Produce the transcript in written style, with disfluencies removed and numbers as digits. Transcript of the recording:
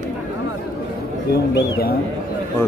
11dan.